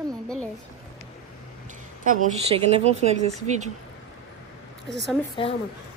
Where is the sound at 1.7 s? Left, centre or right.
Right.